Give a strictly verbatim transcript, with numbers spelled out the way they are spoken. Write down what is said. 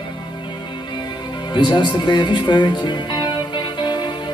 Dus alsjeblieft een spuitje.